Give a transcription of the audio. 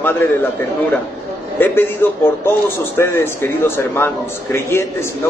Madre de la Ternura, he pedido por todos ustedes, queridos hermanos, creyentes y no